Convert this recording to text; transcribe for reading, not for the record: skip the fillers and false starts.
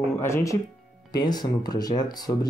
A gente pensa no projeto sobre